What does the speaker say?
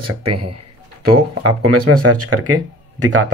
सकते हैं। तो आपको मैं इसमें सर्च करके दिखाता।